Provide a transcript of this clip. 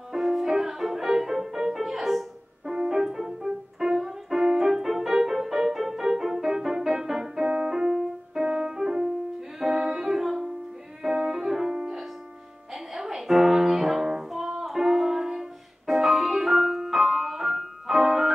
Fingrarna, yes. Yes. And away.